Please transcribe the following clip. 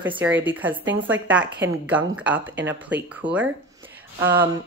Area because things like that can gunk up in a plate cooler.